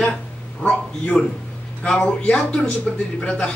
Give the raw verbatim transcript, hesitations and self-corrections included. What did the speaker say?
Ro'yun. Kalau ru'yatun seperti di perintah.